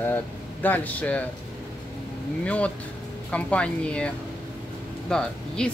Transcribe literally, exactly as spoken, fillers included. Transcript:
Дальше мед компании, да, есть.